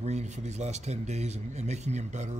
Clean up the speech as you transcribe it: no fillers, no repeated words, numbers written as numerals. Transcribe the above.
Green for these last 10 days and making him better.